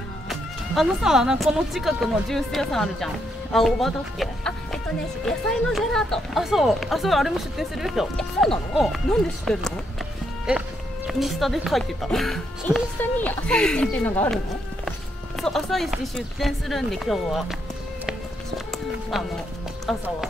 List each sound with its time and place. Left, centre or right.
0.3 s speech: centre
11.1 s speech: centre
15.4 s speech: centre
18.7 s speech: centre